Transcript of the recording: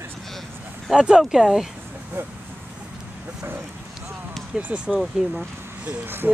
That's okay. Gives us a little humor.